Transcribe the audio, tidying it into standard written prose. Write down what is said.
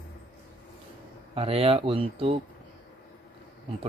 Area untuk.